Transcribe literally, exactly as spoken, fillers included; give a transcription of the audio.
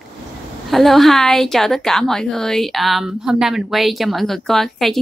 Hello, hi, chào tất cả mọi người. Um, hôm nay mình quay cho mọi người coi cây.